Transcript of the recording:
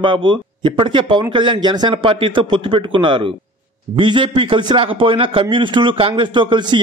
బాబు, ఇప్పటికే పవన్ కళ్యాణ్ జనసేన పార్టీతో పొత్తు పెట్టుకున్నారు. బీజేపీ కలిసి రాకపోయినా కమ్యూనిస్టులు కాంగ్రెస్తో కలిసి.